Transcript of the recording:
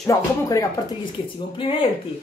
No, comunque raga, a parte gli scherzi, complimenti.